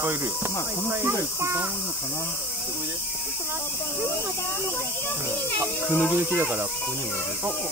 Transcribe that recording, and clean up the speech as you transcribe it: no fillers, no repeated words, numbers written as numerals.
ぱいいるよ。まあこの木が一番多いのかな。あ、クヌギの木だからここにもいる。